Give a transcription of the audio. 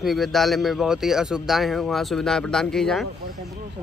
विद्यालय में बहुत ही असुविधाएं हैं, वहाँ सुविधाएं प्रदान की जाएँ।